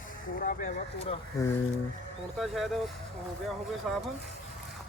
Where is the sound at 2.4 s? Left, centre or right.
Centre.